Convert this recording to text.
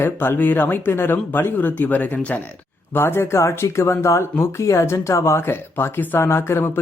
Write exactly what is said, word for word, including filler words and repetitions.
பல்வேறு அமைப்பினரும் வலியுறுத்தி வருகின்றனர். பாஜக ஆட்சிக்கு வந்தால் முக்கிய அஜெண்டாவாக பாகிஸ்தான் ஆக்கிரமிப்பு.